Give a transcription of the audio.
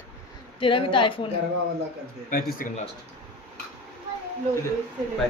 तेरा भी तो आईफोन है। गरबा वाला कर दे। 35 second last. लो, इससे ले।